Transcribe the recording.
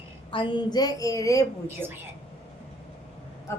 570.